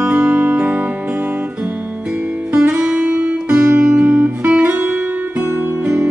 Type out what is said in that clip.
(no speech)